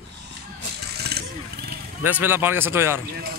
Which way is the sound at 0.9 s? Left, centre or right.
Right.